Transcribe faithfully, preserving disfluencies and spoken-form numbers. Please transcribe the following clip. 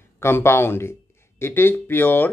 compound. It is pure.